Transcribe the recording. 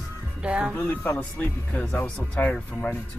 Damn. Completely fell asleep because I was so tired from riding too.